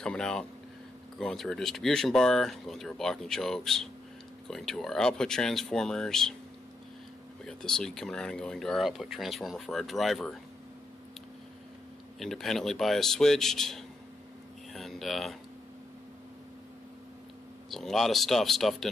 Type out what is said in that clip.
Coming out, going through our distribution bar, going through our blocking chokes, going to our output transformers. We got this lead coming around and going to our output transformer for our driver. Independently bias switched, and there's a lot of stuff stuffed in.